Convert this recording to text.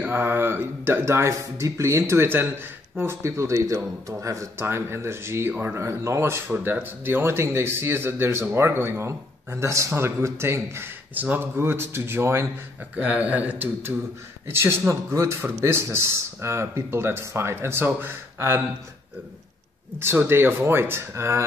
dive deeply into it, and most people, they don't have the time, energy, or knowledge for that. The only thing they see is that there's a war going on, and that's not a good thing. It's not good to join, it's just not good for business, people that fight. And so they avoid.